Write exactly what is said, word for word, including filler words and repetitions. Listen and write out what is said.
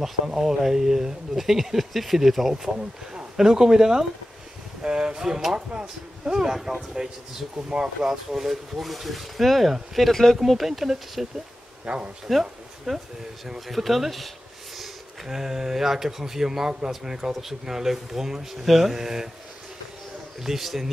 Aan allerlei uh, dingen. Ik vind dit wel opvallend. En hoe kom je daaraan? Uh, via Marktplaats. Oh. Ik sta ik altijd een beetje te zoeken op Marktplaats voor leuke brommetjes. Ja, ja. Vind je het leuk om op internet te zetten? Ja hoor, ja? Ja? Dat uh, is helemaal geen Vertel eens. Uh, ja, ik heb gewoon via Marktplaats ben ik altijd op zoek naar leuke brommers. En, ja. uh, het liefst in